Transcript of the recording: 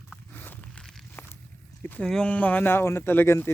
Ito yung mga nauna talagang.